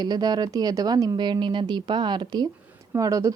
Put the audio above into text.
ಬೆಲ್ಲದಾರತಿ ಅಥವಾ ನಿಂಬೆಹಣ್ಣಿನ ದೀಪ ಆರತಿ ಮಾಡೋದು.